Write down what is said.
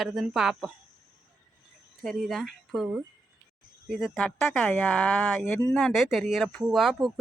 வருதுன்னு பார்ப்போம். தெரியுதா பூ? இது தட்டைக்காயா என்னன்றே தெரியல. பூவாக பூக்கு.